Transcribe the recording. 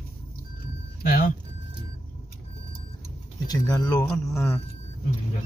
Phải không? Cái chuyện gan lúa nó.